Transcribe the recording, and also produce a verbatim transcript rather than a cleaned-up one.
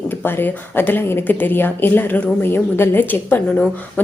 இங்கே பாரு, அதெல்லாம் எனக்கு தெரியா, எல்லாரும் ரூமையும் முதல்ல செக் பண்ணணும்.